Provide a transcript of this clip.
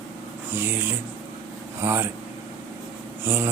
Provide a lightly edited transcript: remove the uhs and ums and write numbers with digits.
7 6 7.